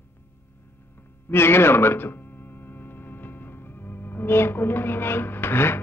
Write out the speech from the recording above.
നീ എങ്ങനെയാണ് മരിച്ചത്? അങ്ങയെ കൊല്ലുന്നതിനായി.